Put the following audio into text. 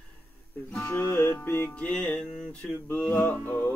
It should begin to blow.